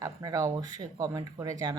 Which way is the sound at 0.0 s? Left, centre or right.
Centre.